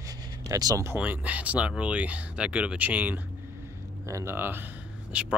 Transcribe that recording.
at some point. It's not really that good of a chain, and the sprocket.